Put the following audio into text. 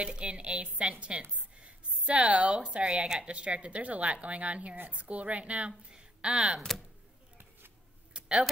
In a sentence. So, sorry, I got distracted. There's a lot going on here at school right now.